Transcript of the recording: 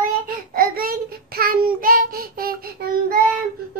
Öbür pembe, böyle.